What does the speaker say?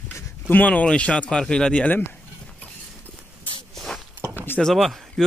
Dumanoğlu İnşaat farkıyla diyelim. İşte sabah.